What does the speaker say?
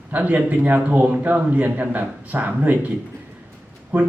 ถ้าเรียนปริญญาโทมันก็เรียนกันแบบ3หน่วยกิต คุณ